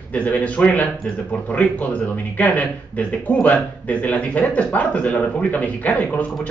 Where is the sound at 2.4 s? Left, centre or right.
Left.